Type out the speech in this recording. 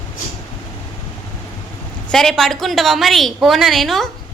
సరే పడుకుంటావా మరి? పోనా నేను?